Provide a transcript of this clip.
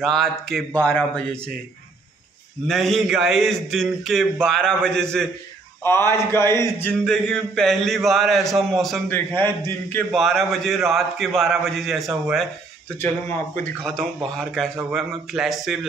रात के 12 बजे से नहीं गाइस, दिन के 12 बजे से। आज गाइस जिंदगी में पहली बार ऐसा मौसम देखा है, दिन के 12 बजे, रात के 12 बजे जैसा हुआ है। तो चलो मैं आपको दिखाता हूँ बाहर कैसा हुआ है। मैं फ्लैश से।